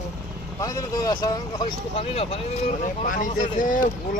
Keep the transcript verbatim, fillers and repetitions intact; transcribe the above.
পানি দিলে তো শুধু পানি না, পানি। পানি দিয়েছে।